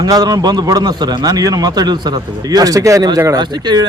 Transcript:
ಹಂಗಾದ್ರೆ ನಾನು ಬಂದು ಬಡನ ಸರ್, ನಾನು ಏನು ಮಾತಾಡಿಲ್ಲ ಸರ್ ಆತಗೆ. ಅಷ್ಟಕ್ಕೆ ನಿಮ್ ಜಗಳ ಆಯ್ತು? ಅಷ್ಟಕ್ಕೆ.